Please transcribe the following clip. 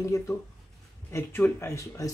तो एक्चुअल।